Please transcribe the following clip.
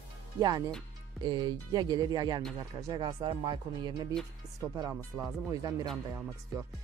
Yani ya gelir ya gelmez arkadaşlar. Galatasaray Maicon'un yerine bir stoper alması lazım. O yüzden Miranda'yı almak istiyor.